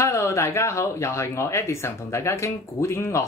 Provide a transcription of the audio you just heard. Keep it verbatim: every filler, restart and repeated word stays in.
Hello，大家好，又係我 Edison 同大家傾古典樂。